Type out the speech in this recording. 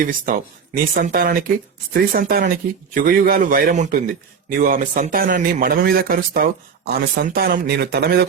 దీవిస్తావు. నీ సంతానానికి స్త్రీ సంతానానికి యుగయుగాలు వైరముంటుంది. నీవు ఆమె సంతానాన్ని మడమ మీద కరుస్తావు, ఆమె సంతానం నేను తల మీద.